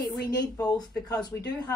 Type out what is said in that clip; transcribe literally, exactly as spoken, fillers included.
We need both because we do have.